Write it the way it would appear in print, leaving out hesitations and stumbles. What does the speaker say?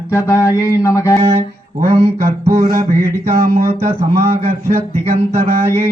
சதாயை நமக. ஓம் கற்பூர பீடிகாமோத சமாகர்ஷ திகந்தராயை.